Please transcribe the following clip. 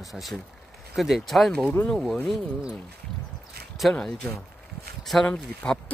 사실. 근데 잘 모르는 원인이 저는 알죠. 사람들이 바쁘.